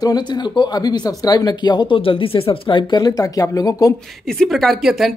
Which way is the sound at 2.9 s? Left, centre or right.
Left.